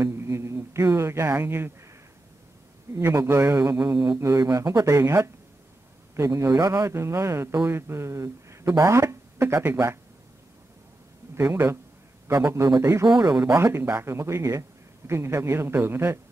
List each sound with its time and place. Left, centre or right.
0.0 s music: right
3.2 s speech: right
4.2 s speech: right
11.3 s speech: right
13.0 s speech: right
13.5 s speech: right